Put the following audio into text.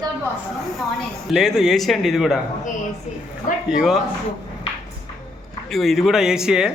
Without washroom, non AC. లేదు, AC అండి ఇది కూడా. Okay, AC. But ఇగో. ఇగో ఇది కూడా ఏసీయే.